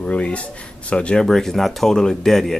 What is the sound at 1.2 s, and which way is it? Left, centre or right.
Speech, centre.